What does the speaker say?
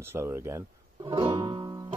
Slower again. 1.